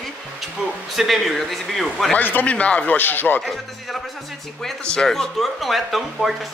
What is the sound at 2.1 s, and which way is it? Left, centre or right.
Speech, left.